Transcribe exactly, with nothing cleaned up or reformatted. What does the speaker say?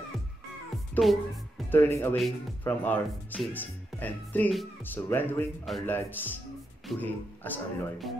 Two, turning away from our sins. And three, surrendering our lives to Him as our Lord.